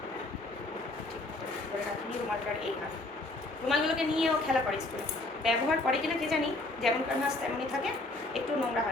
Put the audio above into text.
ঠিক মতো করে রাখিনি রুমালটার এই হাত। রুমালগুলোকে নিয়েও খেলা করে স্কুলে, ব্যবহার করে কিনা কে জানি, যেমনকার ভাঁজ তেমনই থাকে, একটু নোংরা হয়।